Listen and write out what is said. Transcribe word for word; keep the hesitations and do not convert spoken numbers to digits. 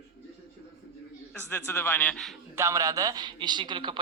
Zdecydowanie dam radę, jeśli tylko.